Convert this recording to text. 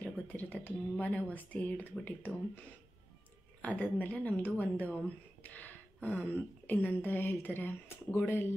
ಗೊತ್ತಿರುತ್ತೆ, ತುಂಬಾ ವಸ್ತಿ ಹಿಡಿದ್ಬಿಟ್ಟಿತ್ತು. ಅದಾದಮೇಲೆ ನಮ್ಮದು ಒಂದು ಇನ್ನೊಂದು ಹೇಳ್ತಾರೆ, ಗೋಡೆ ಎಲ್ಲ.